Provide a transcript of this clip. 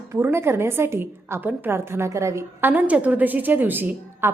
पूर्ण करण्यासाठी आपण प्रार्थना करावी. अनंत चतुर्दशीच्या दिवशी.